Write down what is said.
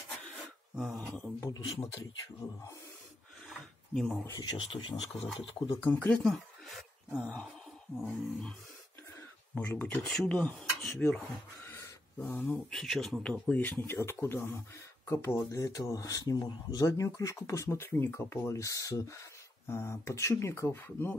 Буду смотреть. Не могу сейчас точно сказать, откуда конкретно. Может быть, отсюда, сверху. Ну, сейчас надо выяснить, откуда она капала. Для этого сниму заднюю крышку, посмотрю, не капала ли с подшипников. Ну,